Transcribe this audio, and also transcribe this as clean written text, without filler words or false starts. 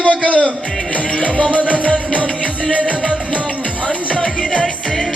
Bakalım. Kafama da takmam, yüzüne de bakmam, anca gidersin.